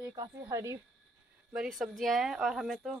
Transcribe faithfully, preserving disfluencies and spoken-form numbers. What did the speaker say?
ये काफ़ी हरी भरी सब्जियां हैं और हमें तो।